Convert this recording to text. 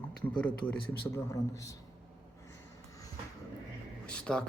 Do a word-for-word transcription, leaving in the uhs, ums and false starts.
Температурі сімдесят два градуси. Ось так.